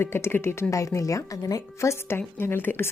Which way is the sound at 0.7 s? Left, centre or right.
Left.